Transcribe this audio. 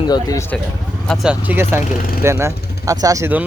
30 টাকা। আচ্ছা ঠিক আছে আঙ্কেল, দেন। হ্যাঁ আচ্ছা আসি, ধন্যবাদ।